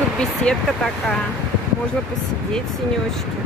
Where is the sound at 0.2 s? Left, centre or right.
Centre.